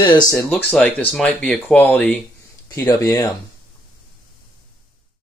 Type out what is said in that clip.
It looks like this might be a quality PWM.